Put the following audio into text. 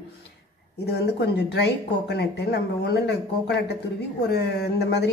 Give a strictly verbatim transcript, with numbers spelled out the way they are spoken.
இது வந்து கொஞ்சம் ட்ரை கோகோனட்டு. நம்ம ஒன்றும் இல்லை, கோகோனட்டை துருவி ஒரு இந்த மாதிரி.